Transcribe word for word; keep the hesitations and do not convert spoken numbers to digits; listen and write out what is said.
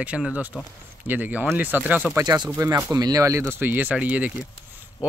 Collection है दोस्तों। ये देखिए ओनली सत्रह सौ पचास रुपये में आपको मिलने वाली है दोस्तों ये साड़ी। ये देखिए।